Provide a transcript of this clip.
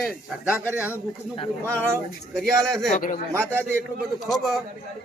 શ્રદ્ધા કરી એનું દુઃખનું કરી આલે છે. માતાજી એટલું બધું ખૂબ.